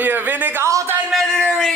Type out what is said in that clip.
Hier win ik altijd met een.